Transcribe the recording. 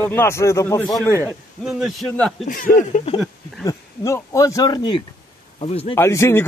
Наши это пацаны. Ну, начинается. Ну, озорник. А вы знаете, Алексей.